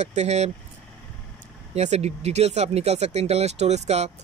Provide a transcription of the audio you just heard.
सकते हैं, यहाँ से डिटेल्स आप निकाल सकते हैं इंटरनल स्टोरेज का।